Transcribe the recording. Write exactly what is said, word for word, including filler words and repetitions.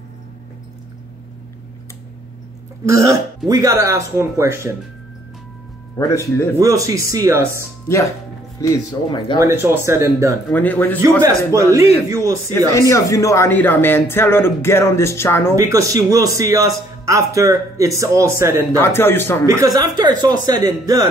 We gotta ask one question. Where does she live? Will she see us? Yeah, please. Oh my God. When it's all said and done. When it, when it's all said you best and done, man. believe You will see us. If any of you know Anita, man, tell her to get on this channel. Because she will see us after it's all said and done. I'll tell you something. Because after it's all said and done,